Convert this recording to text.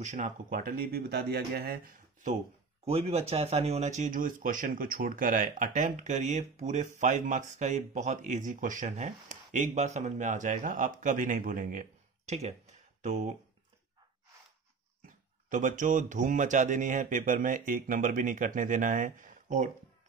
आपको क्वार्टरली भी बता दिया गया है। तो कोई भी बच्चा ऐसा नहीं होना चाहिए जो इस क्वेश्चन को छोड़कर आए। अटेम्प्ट करिए, पूरे 5 मार्क्स का ये बहुत इजी क्वेश्चन है, एक बार समझ में आ जाएगा, आप कभी नहीं भूलेंगे। ठीक है, तो बच्चों धूम मचा देनी है पेपर में, एक नंबर भी नहीं कटने देना है। और